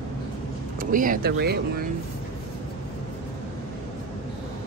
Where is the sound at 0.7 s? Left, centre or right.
Right.